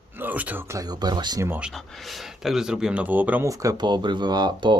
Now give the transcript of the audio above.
No już tego kleju oberwać nie można. Także zrobiłem nową obramówkę,